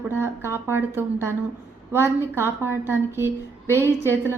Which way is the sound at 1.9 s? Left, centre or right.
Centre.